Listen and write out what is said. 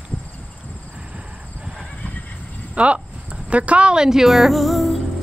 Oh, they're calling to her.